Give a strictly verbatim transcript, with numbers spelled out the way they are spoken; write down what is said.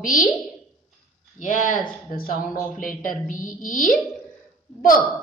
B? Yes, the sound of letter B is B.